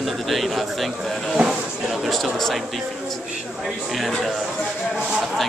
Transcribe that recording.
End of the day, I think that they're still the same defense, and I think.